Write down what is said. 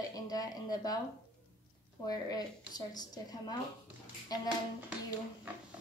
Indent in the bell where it starts to come out, and then you